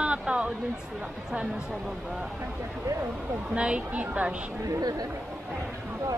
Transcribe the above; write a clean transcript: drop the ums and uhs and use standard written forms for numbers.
Mga tao dun sa baba. Nakikita siya.